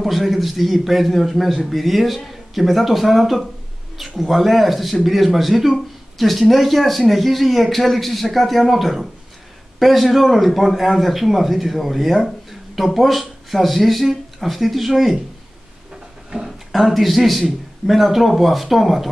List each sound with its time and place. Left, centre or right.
0.0 s a man's voice: centre
15.9 s a sound: centre
16.4 s a man's voice: centre